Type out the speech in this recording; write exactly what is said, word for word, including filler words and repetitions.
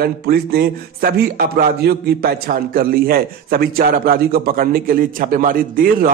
Police ने सभी अपराधियों की पहचान कर ली है। सभी चार अपराधी को पकड़ने के लिए छापेमारी देर रात।